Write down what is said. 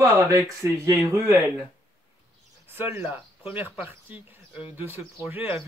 Avec ces vieilles ruelles. Seule la première partie de ce projet a vu.